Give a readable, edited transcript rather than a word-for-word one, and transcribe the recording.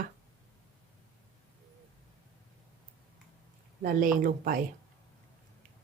ละเลงลงไป